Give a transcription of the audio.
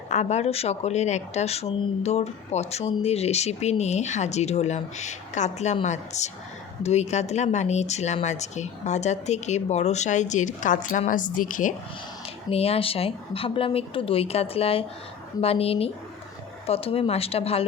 আবারও সকলের একটা সুন্দর পছন্দের রেসিপি নিয়ে হাজির হলাম। কাতলা মাছ, দই কাতলা বানিয়েছিলাম আজকে। বাজার থেকে বড় সাইজের কাতলা মাছ দেখে নিয়ে আসায় ভাবলাম একটু দই কাতলা বানিয়ে নিই। প্রথমে মাছটা ভালো।